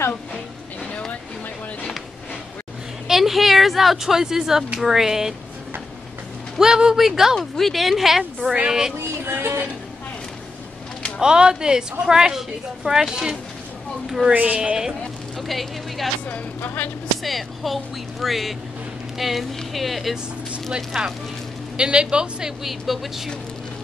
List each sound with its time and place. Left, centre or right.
3.1 s a woman's voice: centre
6.6 s a woman's voice: centre
7.3 s a woman's voice: centre
9.0 s a sound: right
11.1 s a woman's voice: centre
14.0 s a sound: centre
14.3 s a man's voice: right
15.4 s speech: centre
16.3 s speech: left
17.2 s a woman's voice: centre
22.6 s speech: centre